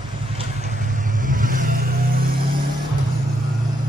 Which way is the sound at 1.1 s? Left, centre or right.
Right.